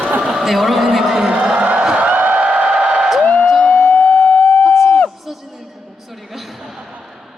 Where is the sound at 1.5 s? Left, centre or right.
Right.